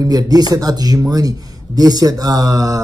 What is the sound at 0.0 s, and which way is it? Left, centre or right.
Speech, right.